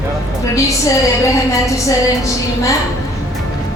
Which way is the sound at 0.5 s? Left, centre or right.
Left.